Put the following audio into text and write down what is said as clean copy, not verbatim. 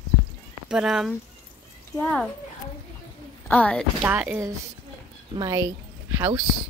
But, yeah. That is my house.